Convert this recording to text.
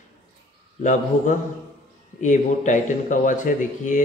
लाभ होगा। ये वो टाइटन का वॉच है, देखिए।